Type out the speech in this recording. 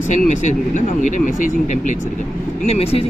Send message நான் உங்ககிட்ட messaging templates இருக்குது. இந்த மெசேஜிங்.